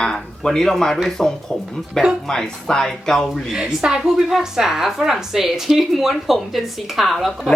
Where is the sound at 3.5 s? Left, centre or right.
Centre.